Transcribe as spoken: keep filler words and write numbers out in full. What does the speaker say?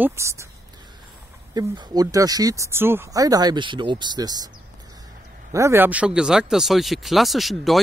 Obst im Unterschied zu einheimischen Obst ist. Na, wir haben schon gesagt, dass solche klassischen